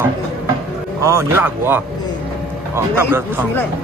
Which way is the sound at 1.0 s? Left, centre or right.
Centre.